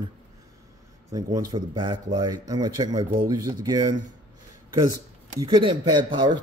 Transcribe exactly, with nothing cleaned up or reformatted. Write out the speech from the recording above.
I think one's for the backlight. I'm gonna check my voltages again, 'cause you could have bad power.